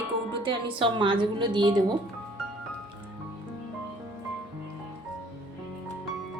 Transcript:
কৌটোতে আমি সব মাছগুলো দিয়ে দেবো।